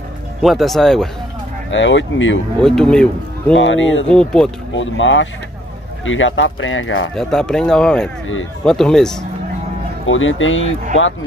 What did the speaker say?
Quanto essa égua? É 8 mil. 8 mil. Com o potro. Potro macho. E já tá prenha já. Já tá prenha novamente. Isso. Quantos meses? O podrinho tem 4